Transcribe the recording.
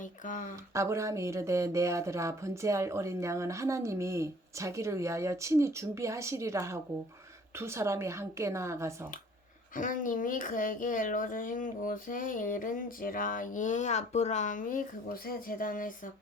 아브라함이 이르되 내 아들아, 번제할 어린 양은 하나님이 자기를 위하여 친히 준비하시리라 하고 두 사람이 함께 나아가서 하나님이 그에게 일러주신 곳에 이른지라. 이에 아브라함이 그곳에 제단을 쌓고.